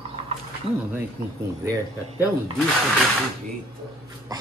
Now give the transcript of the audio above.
Não vem com conversa, até um bicho desse jeito.